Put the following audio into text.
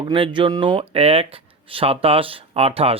লগ্নের জন্য 1, 27, 28।